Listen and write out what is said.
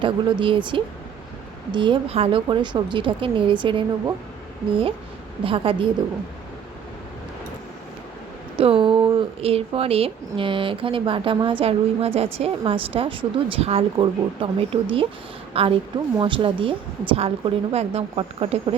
গুলো দিয়েছি, দিয়ে ভালো করে সবজিটাকে নেড়ে চেড়ে নেবো, নিয়ে ঢাকা দিয়ে দেবো। তো এরপরে এখানে বাটা মাছ আর রুই মাছ আছে। মাছটা শুধু ঝাল করব, টমেটো দিয়ে আর একটু মশলা দিয়ে ঝাল করে নেবো, একদম কটকটে করে।